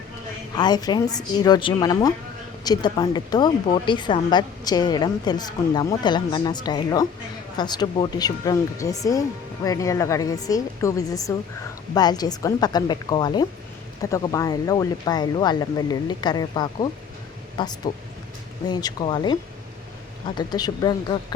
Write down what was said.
Hi friends, ఈరోజు మనము చింతపండుతో బోటి సాంబార్ చేయడం తెలుసుకుందాము తెలంగాణ స్టైల్లో. ఫస్ట్ బోటి శుభ్రంగా చేసి వేడి నీళ్ళలో కడిగేసి 2 విజిల్స్ బాయిల్ చేసుకొని పక్కన పెట్టుకోవాలి. తర్వాత ఒక బాయిల్లో ఉల్లిపాయలు, అల్లం వెల్లుల్లి, కరివేపాకు, పసుపు వేయించుకోవాలి. ఆ తర్వాత శుభ్రంగా.